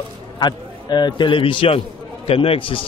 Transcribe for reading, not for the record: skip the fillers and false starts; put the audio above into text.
A televisión, que no existía.